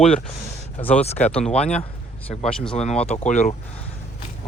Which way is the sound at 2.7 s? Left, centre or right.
Left.